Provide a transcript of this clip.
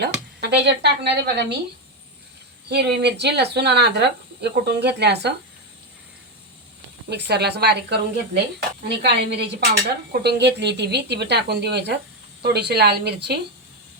आता याच्यात टाकणार आहे बघा मी हिरवी मिरची, लसूण आणि अद्रक हे कुटून घेतले, असं मिक्सरला असं बारीक करून घेतले. आणि काळी मिरीची पावडर कुटून घेतली, ती बी टाकून देऊ याच्यात. थोडीशी लाल मिरची.